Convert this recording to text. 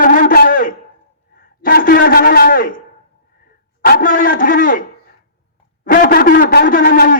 विनंती आहे, जास्त वेळ झालेला आहे, आपल्याला या ठिकाणी वेळ पाठवून पाहू देणार नाही.